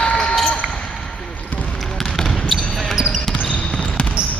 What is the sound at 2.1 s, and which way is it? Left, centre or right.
Basketball bounce, centre.